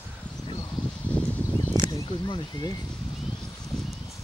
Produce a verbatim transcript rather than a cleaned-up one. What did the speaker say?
God. Pay good money for this.